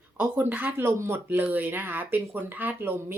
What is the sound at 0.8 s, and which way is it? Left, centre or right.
A woman's voice, right.